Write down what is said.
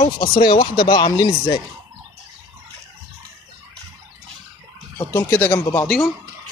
في قصريه واحدة بقى عاملين إزاي. حطهم كده جنب بعضيهم.